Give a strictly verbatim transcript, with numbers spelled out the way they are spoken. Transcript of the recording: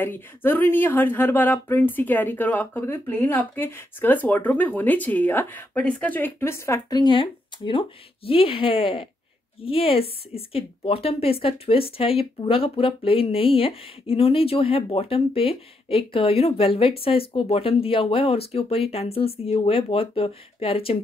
ज़रूरी नहीं है हर हर बार आप प्रिंट्स ही कैरी करो, आप कभी कभी प्लेन आपके स्कर्ट्स वार्डरोब में होने चाहिए यार। बट इसका जो एक ट्विस्ट फैक्टरिंग है, you know, ये है, यस, इसके बॉटम पे इसका ट्विस्ट है, ये पूरा का पूरा प्लेन नहीं है। इन्होंने जो है बॉटम पे एक you know velvet सा इसको बॉटम दिया हुआ है और उसके ऊपर ये टेंसिल्स दिए हुए हैं, बहुत प्यारे चमकीले।